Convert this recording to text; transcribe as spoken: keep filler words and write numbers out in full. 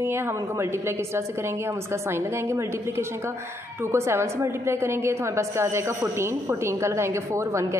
हैं, हम उनको मल्टीप्लाई किस तरह से करेंगे, हम उसका साइन लगाएंगे मल्टीप्लिकेशन का। टू को सेवन से मल्टीप्लाई करेंगे तो हमारे पास क्या आ जाएगा फोर्टीन, फोर्टीन का लगाएंगे फोर, वन।